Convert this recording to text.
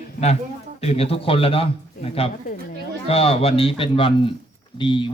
นะตื่นกันทุกคนแล้วเนาะนะครับ ก็วันนี้เป็นวันดี